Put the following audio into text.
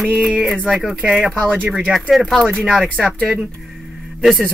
Me is like, okay, apology rejected, apology not accepted. This is